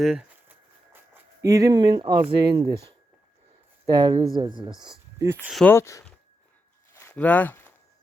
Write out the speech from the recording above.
20 min AZN-dir. Dəyərli izləyicilər. 3 sot və.